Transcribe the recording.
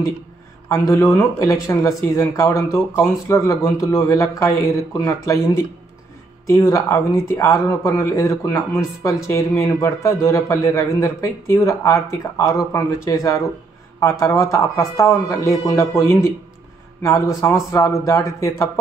అందులోనూ ఎలక్షన్ల సీజన్ కావడంతో కౌన్సిలర్ల గొంతులో వెలక్కాయ ఇరుక్కున్నట్లయింది. తీవ్ర అవినీతి ఆరోపణలు ఎదుర్కొన్న మున్సిపల్ చైర్మన్ భర్త దోరేపల్లి రవీందర్పై తీవ్ర ఆర్థిక ఆరోపణలు చేశారు. ఆ తర్వాత ఆ ప్రస్తావన లేకుండా పోయింది. 4 సంవత్సరాలు దాటితే తప్ప.